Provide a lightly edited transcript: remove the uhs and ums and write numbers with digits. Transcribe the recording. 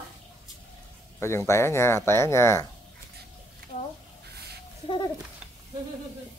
Có chừng té nha, té nha.